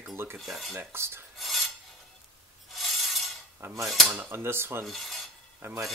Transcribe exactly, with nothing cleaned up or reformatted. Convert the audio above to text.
Take a look at that next. I might want to, on this one, I might